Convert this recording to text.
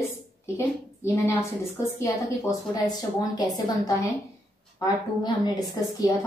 ठीक है, ये मैंने आपसे डिस्कस किया था कि फॉस्फोडाइस्टर बॉन्ड कैसे बनता है, पार्ट 2 में हमने डिस्कस किया था।